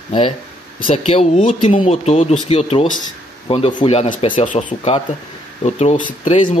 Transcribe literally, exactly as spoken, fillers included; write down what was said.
Né? Isso aqui é o último motor dos que eu trouxe quando eu fui lá na Especial Sua Sucata. Eu trouxe três.